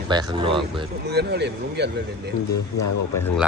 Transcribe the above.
ไปข้างนอกเบิด มือเขาเล่นโรงเรียนเลยเล่นเนี่ย นี่เด้อย่างออกไปข้างหลัง